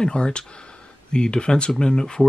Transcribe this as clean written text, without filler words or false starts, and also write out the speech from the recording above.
Reinhart, the defensiveman for